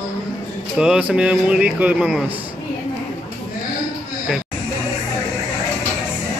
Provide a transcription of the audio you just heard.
Todo se mira muy rico, hermanos.